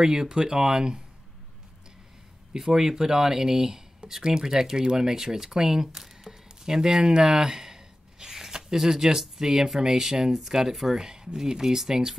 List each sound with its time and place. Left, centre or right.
0.0 s speech: centre
2.5 s speech: centre